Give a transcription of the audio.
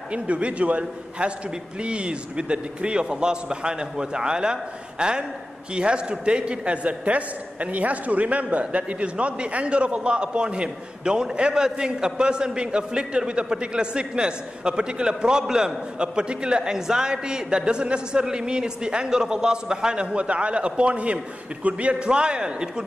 Individual has to be pleased with the decree of Allah subhanahu wa ta'ala, and he has to take it as a test, and he has to remember that it is not the anger of Allah upon him. Don't ever think a person being afflicted with a particular sickness, a particular problem, a particular anxiety, that doesn't necessarily mean it's the anger of Allah subhanahu wa ta'ala upon him. It could be a trial, it could